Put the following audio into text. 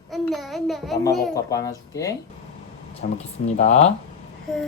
맘마 먹고 아빠 안아줄게. 잘 먹겠습니다.